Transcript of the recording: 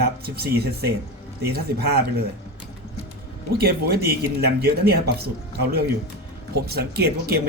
ครับ 14 เศษๆตีสัก15ไปเลย โอ้เกม Full HD กินแรมเยอะนะเนี่ยปรับสุดเอาเรื่องอยู่ ผมสังเกตว่าเกม